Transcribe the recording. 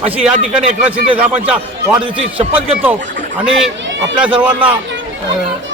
अशी या ठिकाणी एकनाथ शिंदे साहेबांच्या वाढदिवशी शपथ घेतो आणि आपल्या सर्वांना.